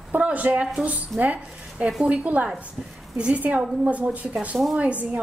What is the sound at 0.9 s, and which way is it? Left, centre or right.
A woman's voice, right.